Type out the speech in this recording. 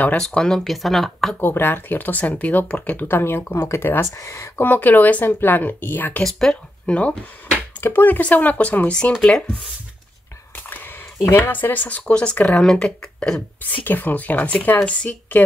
Ahora es cuando empiezan a cobrar cierto sentido, porque tú también como que te das, como que lo ves en plan, ¿y a qué espero? ¿No? Que puede que sea una cosa muy simple y vienen a ser esas cosas que realmente sí que funcionan, sí que